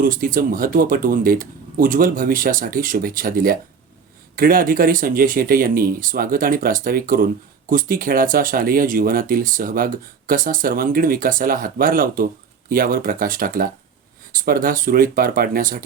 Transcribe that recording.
तंदुरुस्तीचं महत्त्व पटवून देत उज्ज्वल भविष्यासाठी शुभेच्छा दिल्या. क्रीडा अधिकारी संजय शेटे यांनी स्वागत आणि प्रास्ताविक करून कुस्ती खेळाचा शालेय जीवनातील सहभाग कसा सर्वांगीण विकासाला हातभार लावतो यावर प्रकाश टाकला. स्पर्धा सुरळीत पार पाडण्यासाठी.